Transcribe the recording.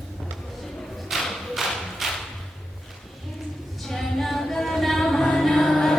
Jana Gana Mana.